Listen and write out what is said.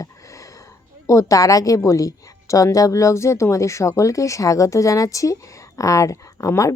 ও তার আগে বলি, চন্দ্রা ব্লগসে তোমাদের সকলকে স্বাগত জানাচ্ছি। আর আমার